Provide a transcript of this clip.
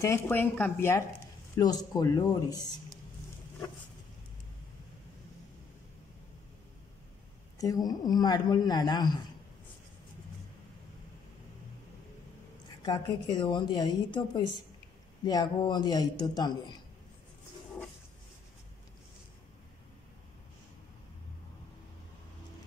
Ustedes pueden cambiar los colores. Este es un mármol naranja. Acá que quedó ondeadito, pues le hago ondeadito también.